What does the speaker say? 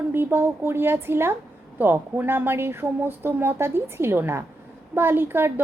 বিবাহ করিয়াছিলাম তখন আমার এ সমস্ত মতাদি ছিল না। বালিকার।